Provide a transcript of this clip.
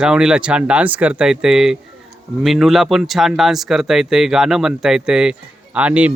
श्रावणीला छान डान्स करता येते, मिनूला पण छान डान्स करता येते, गाणं म्हणता येते आणि.